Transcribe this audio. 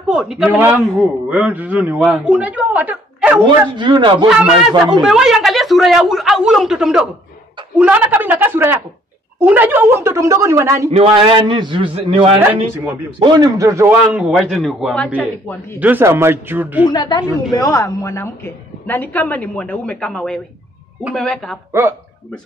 Ni Ni kama wangu. Wewe mtoto ni wangu. Unajua watoto What do you know about my family? Nyamaza, umewahi angalia sura ya huyo mtoto mdogo? Unaona kama inakaa sura yako? Unajua huyo mtoto mdogo ni wa nani? Ni wa nani? Ni wa nani? Usimwambie, usimwambie. Huyu ni mtoto wangu, wacha nikuambie. Wacha nikuambie. Those are my children. Unadhani umeoa mwanamke na ni kama ni mwanaume kama wewe. Umeweka hapo. Oh,